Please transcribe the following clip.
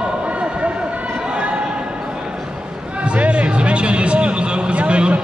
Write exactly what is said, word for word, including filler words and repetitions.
Замечание синему за выход за ковер.